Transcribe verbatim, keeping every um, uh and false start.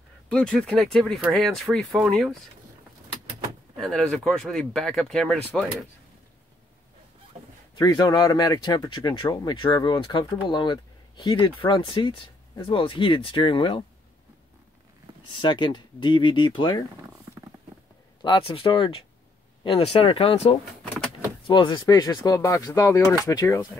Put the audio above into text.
Bluetooth connectivity for hands-free phone use. And that is, of course, where the backup camera display is. Three-zone automatic temperature control. Make sure everyone's comfortable, along with heated front seats, as well as heated steering wheel. Second D V D player. Lots of storage in the center console, as well as a spacious glove box with all the owner's materials.